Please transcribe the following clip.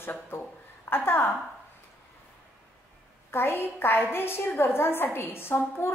शकतो. आता काही कायदेशीर गरजांसाठी संपूर्ण.